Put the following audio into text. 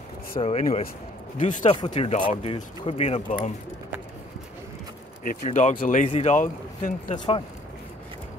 So anyways, do stuff with your dog, dude. Quit being a bum. If your dog's a lazy dog, then that's fine.